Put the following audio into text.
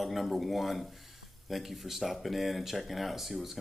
Number 1. Thank you for stopping in and checking out, see what's going